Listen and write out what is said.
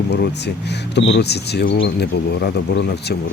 Році. В тому році цього не було. Рада оборони в цьому.